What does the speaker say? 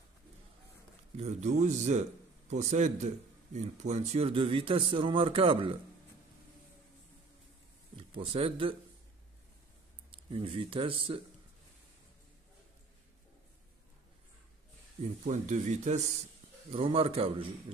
Le 12 possède une pointure de vitesse remarquable. Il possède une vitesse, une pointe de vitesse remarquable.